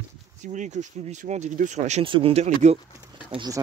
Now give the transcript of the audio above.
Si vous voulez que je publie souvent des vidéos sur la chaîne secondaire, les gars, je vous